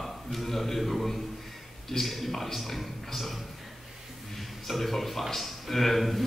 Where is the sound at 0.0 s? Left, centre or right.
Centre.